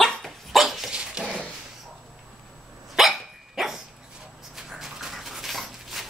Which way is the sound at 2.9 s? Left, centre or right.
Centre.